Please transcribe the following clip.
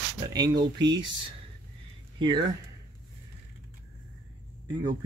That angle piece here. Angle